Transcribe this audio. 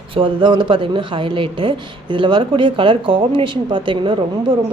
So அதுதான் வந்து பார்த்திங்கன்னா ஹைலைட்டு. இதில் வரக்கூடிய கலர் காம்பினேஷன் பார்த்திங்கன்னா ரொம்ப ரொம்ப.